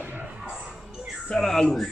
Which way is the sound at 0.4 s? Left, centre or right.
Centre.